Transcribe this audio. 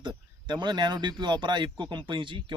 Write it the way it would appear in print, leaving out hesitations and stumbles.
त्यामुळे nano DP वापरा इफको कंपनीची. किंवा.